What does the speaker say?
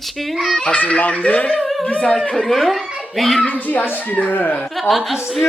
İçin hazırlandı. Güzel karım ve 20. yaş günü. Alkışlıyor.